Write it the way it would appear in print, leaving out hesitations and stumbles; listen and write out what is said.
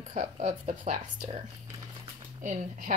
Cup of the plaster in